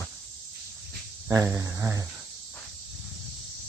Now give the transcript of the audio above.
에휴.